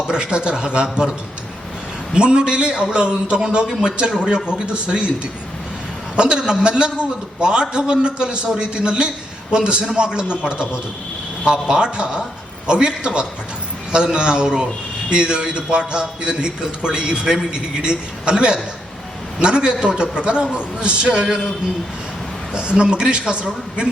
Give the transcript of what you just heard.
ಭ್ರಷ್ಟಾಚಾರ ಹಾಗಾಗಬಾರ್ದು ಅಂತೀವಿ. ಮುನ್ನುಡಿಲಿ ಅವಳು ಅವನ್ನ ತೊಗೊಂಡೋಗಿ ಮಚ್ಚಲ್ಲಿ ಹೊಡೆಯೋಕೆ ಹೋಗಿದ್ದು ಸರಿ ಅಂತೀವಿ. ಅಂದರೆ ನಮ್ಮೆಲ್ಲರಿಗೂ ಒಂದು ಪಾಠವನ್ನು ಕಲಿಸೋ ರೀತಿಯಲ್ಲಿ ಒಂದು ಸಿನಿಮಾಗಳನ್ನು ಮಾಡ್ತಾ ಹೋದರು. ಆ ಪಾಠ ಅವ್ಯಕ್ತವಾದ ಪಾಠ. ಅದನ್ನು ಅವರು ಇದು ಇದು ಪಾಠ, ಇದನ್ನು ಹೀಗೆ ಕಲ್ತ್ಕೊಳ್ಳಿ, ಈ ಫ್ರೇಮಿಂಗ್ ಹೀಗಿಡಿ ಅಲ್ವೇ ಅಲ್ಲ. ನನಗೆ ತೋಚೋ ಪ್ರಕಾರ ನಮ್ಮ ಗಿರೀಶ್ ಕಾಸರವರು.